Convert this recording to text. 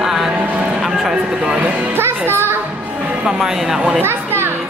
And I'm trying to be good. From morning I only had a